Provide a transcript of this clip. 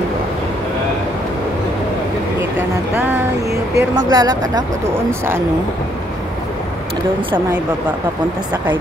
Dito na tayo. Pero maglalakad ako doon sa ano, doon sa may baba, papunta sa kay.